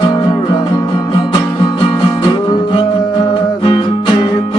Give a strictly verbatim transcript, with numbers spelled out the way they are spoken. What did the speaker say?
Around so other people.